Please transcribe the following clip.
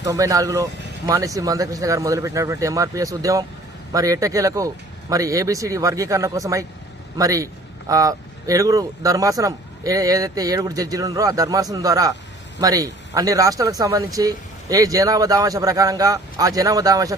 94లో మానేసి మందకృష్ణ గారు మొదలుపెట్టినటువంటి ఎంఆర్పిఎస్ ఉద్యమం మరి ఎట్టకేలకు మరి ABCD వర్గీకరణ కోసమై మరి ఏడుగురు ధర్మాసనం ఏదైతే ఏడుగురు జడ్జీలు ఉన్నారో ఆ ధర్మాసనం ద్వారా మరి అన్ని రాష్ట్రాలకు సంబంధించి ఏ జనాభా దామాష ప్రకారంగా ఆ జనాభా దామాష.